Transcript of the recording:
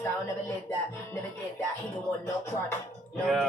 Style, never lived that, never did that. He don't want no crud. No. Yeah.